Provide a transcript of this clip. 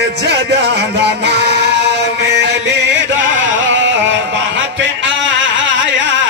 جݙاں دا نام علی دا لباں تے آیا۔